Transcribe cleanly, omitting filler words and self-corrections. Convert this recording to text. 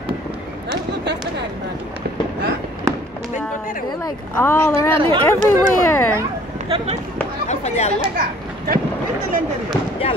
Wow, they're like all around, they're everywhere. Alpha Diallo.